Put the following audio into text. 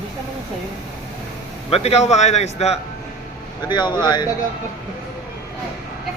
Ba't di ka kumakain ng isda? Ba't di ka kumakain?